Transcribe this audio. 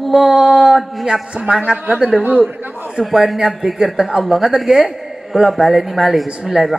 Allah, niat semangat ngoten lho, Bu, supaya niat zikir teng Allah ngoten nggih. Kula baleni malih. Bismillahirrahmanirrahim.